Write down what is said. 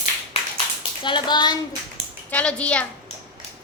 ચાલો બંધ. ચાલો જીયા.